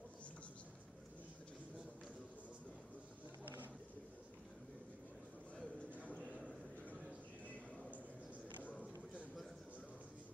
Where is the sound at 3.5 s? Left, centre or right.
Right.